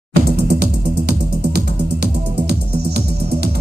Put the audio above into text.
(no speech)